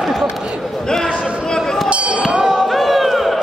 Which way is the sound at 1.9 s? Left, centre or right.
Right.